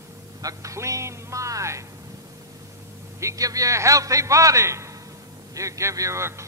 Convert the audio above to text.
A clean mind. He'll give you a healthy body. He'll give you a